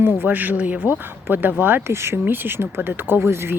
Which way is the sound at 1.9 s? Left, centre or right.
Right.